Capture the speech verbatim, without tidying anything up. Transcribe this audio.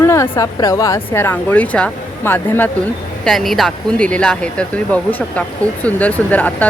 असा प्रवास ह्या रांगोळीच्या माध्यमातून त्यांनी दाखवून दिलेला आहे. तर तुम्ही बघू शकता, खूप सुंदर सुंदर आता.